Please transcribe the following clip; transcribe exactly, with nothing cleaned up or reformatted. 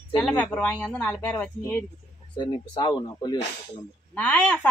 வெள்ளை பேப்பர் வாங்கி வந்து நாலு பேரை வச்சு நீ எழுதி கொடுத்துரு. சரி, நீ இப்போ சாவு, நான் கொல்லி வச்சுட்டு கிளம்புறேன். நான் ஏன்?